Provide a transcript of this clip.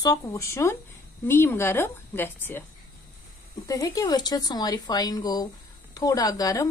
سۄکھ وُشُن نیٖم گرم گژھِ۔ تُہۍ ہیٚکِو وٕچھِتھ، سون رِفاین گوٚو تھوڑا گرم۔